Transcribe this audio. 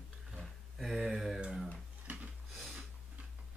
É.